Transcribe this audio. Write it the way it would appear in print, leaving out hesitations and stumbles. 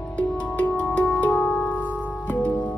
(no speech)